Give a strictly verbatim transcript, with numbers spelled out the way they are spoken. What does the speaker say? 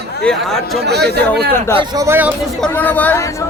এই হাট সম্পর্কে যে অবস্থানটা। সবাই আফসোস করবো না ভাই।